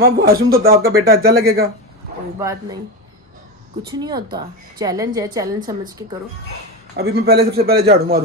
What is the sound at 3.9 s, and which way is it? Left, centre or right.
A woman's voice, centre.